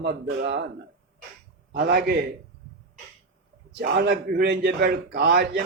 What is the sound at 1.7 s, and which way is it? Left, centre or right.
Speech, right.